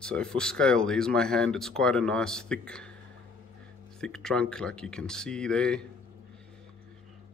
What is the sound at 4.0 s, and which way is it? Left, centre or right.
Speech, centre.